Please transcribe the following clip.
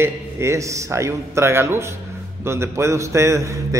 Hay un tragaluz donde puede usted